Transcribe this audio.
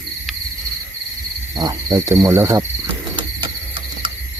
ใกล้จะหมดแล้วครับ